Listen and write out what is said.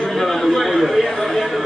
Jumla moja moja.